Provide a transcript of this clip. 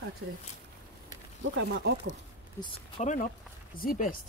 Look at my okra. It's coming up the best.